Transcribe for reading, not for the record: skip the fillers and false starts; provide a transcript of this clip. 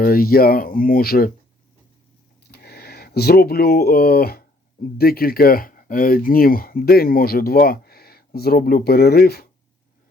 Я, може, зроблю декілька днів, день, може два, зроблю перерив.